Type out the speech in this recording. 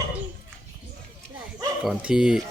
ก่อนที่